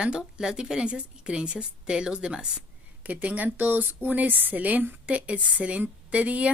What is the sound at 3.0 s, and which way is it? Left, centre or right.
Speech, right.